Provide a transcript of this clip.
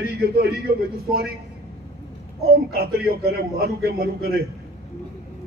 અડી ગયો તો અડી ગયો. મેં કીધું સોરી. આમ કાતરીઓ કરે, મારું કે મરું કરે.